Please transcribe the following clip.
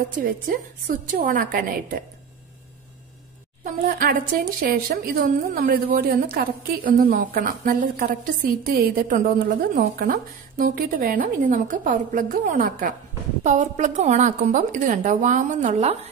അടച്ച് വെച്ച് switch on ആക്കാനായിട്ട്. നമ്മൾ അടച്ചതിന് ശേഷം ഇതൊന്ന് നമ്മൾ ഇതുപോലെ ഒന്ന് കറക്കി ഒന്ന് നോക്കണം. നല്ല കറക്റ്റ് സീറ്റ് ചെയ്തിട്ടുണ്ടോ എന്നുള്ളത് നോക്കണം. നോക്കിയിട്ട് വേണം ഇനി നമുക്ക് power plug on ആക്കാം. Power plug on ആക്കുമ്പം ഇത് കണ്ടോ, വാമെന്നുള്ള